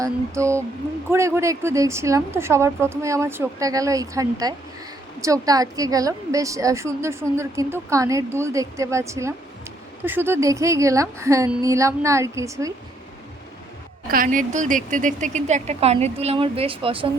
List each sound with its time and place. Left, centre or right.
0.0 s a woman's voice: centre
14.1 s a woman's voice: right